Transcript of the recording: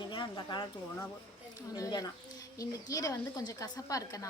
இதுதான் அந்த காலத்து உணவு வெஞ்சனம். இந்த கீரை வந்து கொஞ்சம் கசப்பாக இருக்கனால.